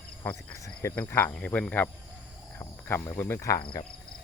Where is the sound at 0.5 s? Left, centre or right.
Left.